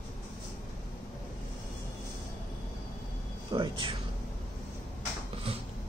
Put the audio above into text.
Right.